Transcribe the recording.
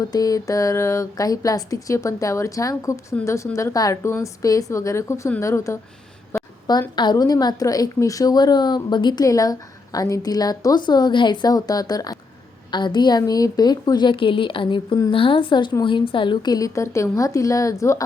होते, तर काही प्लास्टिकचे, पण त्यावर छान खूप सुंदर सुंदर कार्टून स्पेस वगैरे खूप सुंदर होतं. पण आरूने मात्र एक मिशोवर बघितलेला आणि तिला तोच घ्यायचा होता. तर आधी आम्ही पेटपूजा केली आणि पुन्हा सर्च मोहीम चालू केली, तर तेव्हा तिला जो.